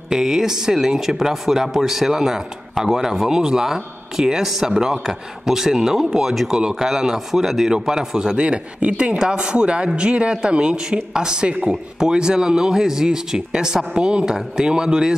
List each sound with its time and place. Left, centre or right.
0.1 s speech: centre